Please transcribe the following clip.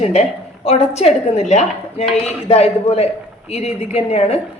ഉടച്ചെടുക്കുന്നില്ല ഞാൻ. ഇതുപോലെ ഈ രീതിക്ക് തന്നെയാണ്.